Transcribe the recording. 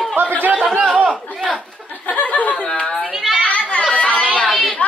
Oh, picture na, tama na, oh. Sige na. Sige na. Kasama lagi.